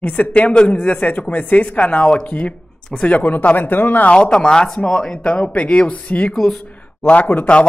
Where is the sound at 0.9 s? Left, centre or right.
Left.